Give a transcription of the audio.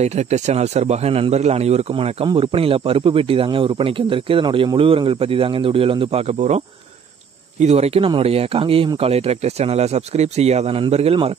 Tractors channel சார்பாக நண்பர்கள் அனைவருக்கும் வணக்கம். விற்பனையில் பருப்பு பெட்டி தாங்க விற்பனைக்கு வந்திருக்கு. இதனுடைய முழு விவரங்கள் பற்றி தாங்க இந்த வீடியோவில் வந்து பார்க்க போகிறோம். இது வரைக்கும் நம்மளுடைய காங்கேயம் காலை டிராக்டர்ஸ் சேனலை சப்ஸ்கிரைப் செய்யாத நண்பர்கள்.